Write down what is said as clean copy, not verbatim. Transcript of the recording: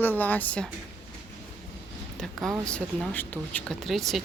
Лилася. Така ось одна штучка. 30.